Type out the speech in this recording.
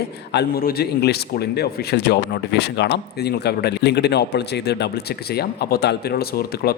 Al Muruj English സ്കൂളിന്റെ official job notification കാണാം. ഇത് നിങ്ങൾക്ക് അവരുടെ ലിങ്ക്ഡിൻ ഓപ്പൺ ചെയ്ത് ഡബിൾ ചെക്ക് ചെയ്യാം. അപ്പോൾ താല്പര്യമുള്ള സുഹൃത്തുക്കളൊക്കെ